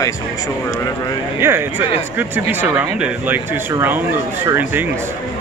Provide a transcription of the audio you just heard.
Antisocial or whatever. Yeah, it's good to be surrounded, like to surround certain things.